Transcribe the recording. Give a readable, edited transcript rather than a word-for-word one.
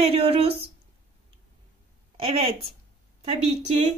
Veriyoruz. Evet, tabii ki.